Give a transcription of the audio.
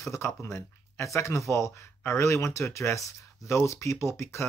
For the compliment. And second of all, I really want to address those people because